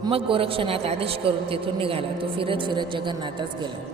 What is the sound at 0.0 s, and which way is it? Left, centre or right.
A man's voice, right.